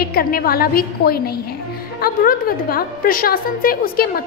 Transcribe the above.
करने वाला भी कोई नहीं है। अब वृद्ध विधवा प्रशासन से उसके।